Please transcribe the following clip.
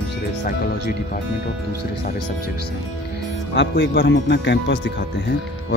दूसरे psychology department और दूसरे सारे सब्जेक्ट्स हैं। आपको एक बार हम अपना कैंपस दिखाते हैं। और।